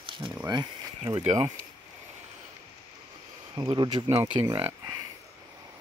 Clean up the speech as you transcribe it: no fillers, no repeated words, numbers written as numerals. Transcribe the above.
Anyway, there we go. A little juvenile king rat.